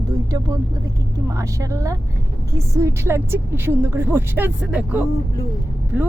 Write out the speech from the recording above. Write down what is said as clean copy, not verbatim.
দুইটা বন্ধু দেখি কি মাশাআল্লাহ, কি সুইট লাগছে, কি সুন্দর করে বসে আছে দেখো। Blue blue.